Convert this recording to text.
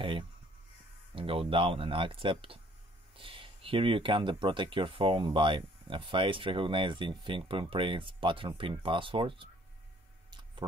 Okay, go down and accept. Here you can protect your phone by face recognizing fingerprints, pattern, pin, passwords. For